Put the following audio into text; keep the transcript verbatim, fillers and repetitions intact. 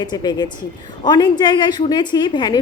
চেপে গেছি। অনেক জায়গায় শুনেছি ভ্যানে।